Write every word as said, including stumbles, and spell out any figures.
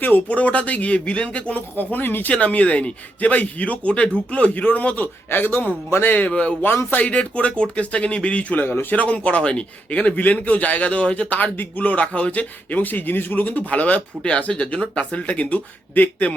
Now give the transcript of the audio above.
ওপরে ওঠাতে গিয়ে ভিলেনকে কোনো কখনোই নিচে নামিয়ে দেয়নি যে ভাই হিরো কোর্টে ঢুকলো, হিরোর মতো একদম মানে ওয়ান সাইডেড করে কোর্ট কেসটাকে নিয়ে বেরিয়ে চলে গেল, সেরকম করা হয়নি। এখানে ভিলেনকেও জায়গা দেওয়া হয়েছে, তার দিকগুলো রাখা হয়েছে এবং সেই জিনিসগুলো কিন্তু ভালোভাবে ফুটে আসে, যার জন্য টাসেলটা কিন্তু দেখতে।